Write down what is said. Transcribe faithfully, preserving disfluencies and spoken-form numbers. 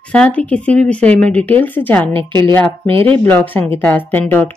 साथ ही किसी भी विषय में डिटेल से जानने के लिए आप मेरे blog Sangeeta husband dot.